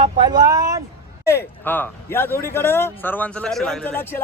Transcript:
पैलवान. या जोडीकडं सर्वांचं लक्ष लागलेलं आहे. सर्वांचं लक्ष.